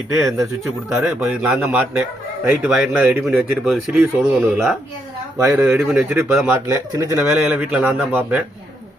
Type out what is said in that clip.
இந்த சுவிட்சு கொடுத்தாரு. இப்போ நான் தான் மாட்டினேன். நைட்டு வயர்லாம் ரெடி பண்ணி வச்சுட்டு இப்போ சிலிவு சொருகணுங்களா வயர் ரெடி பண்ணி வச்சுட்டு இப்போ தான் மாட்டினேன். சின்ன சின்ன வேலையெல்லாம் வீட்டில் நான் தான் பார்ப்பேன்.